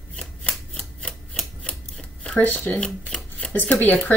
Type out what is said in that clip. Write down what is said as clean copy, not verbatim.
Christian. This could be a